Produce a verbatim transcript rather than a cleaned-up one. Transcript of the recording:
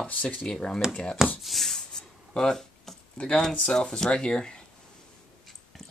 sixty-eight round mid caps. But the gun itself is right here.